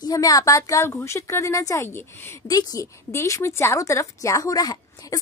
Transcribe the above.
कि हमें आपातकाल घोषित कर देना चाहिए। देखिए देश में चारों तरफ क्या हो रहा है।